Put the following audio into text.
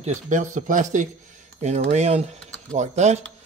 Just bounce the plastic and around like that.